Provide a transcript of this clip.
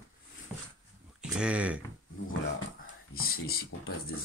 Ok. Nous voilà. C'est ici qu'on passe des